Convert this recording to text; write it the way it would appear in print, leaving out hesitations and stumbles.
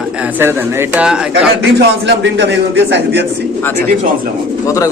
ছেড়ে দেন এটা। কাকা, ডিম সহ আনছিলাম, ডিমটা আমি দিয়ে চাইতে দিয়ে দিচ্ছি। আচ্ছা। ডিম সহ আনছিলাম। কত?